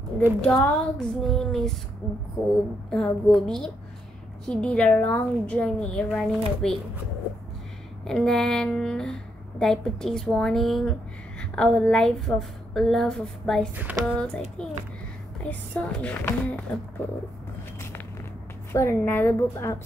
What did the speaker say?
The dog's name is Gobi. He did a long journey running away. And then diabetes warning, our life of love of bicycles. I think I saw it in a book. Got another book.